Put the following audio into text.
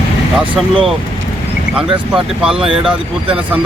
రాష్ట్రంలో కాంగ్రెస్ పార్టీ పాలన ఏడాది పూర్తయిన.